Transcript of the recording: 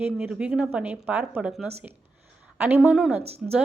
हे निर्विघ्नपणे पार पडत नसेल. आणि म्हणूनच जर.